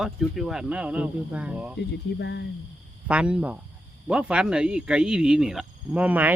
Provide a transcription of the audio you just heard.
จุดอยู่บ้านเนาะ จุดอยู่บ้าน จุดอยู่ที่บ้าน ฝันบ่ บ่ฝันน่ะ อีไก่อีหลีนี่ล่ะ บ่หมาย